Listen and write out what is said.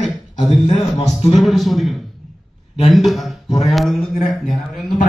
അതിന്റെ വസ്തുത പരിശോധിക്കണം. രണ്ട് കുറെ ആളുകൾ ഇങ്ങനെ, ഞാൻ അവരൊന്നും.